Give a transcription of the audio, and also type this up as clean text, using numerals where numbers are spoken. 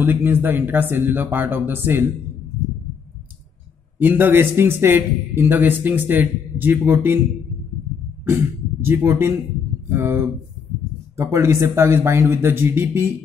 Means the intracellular part of the cell. In the resting state, G protein coupled receptor is bind with the GDP.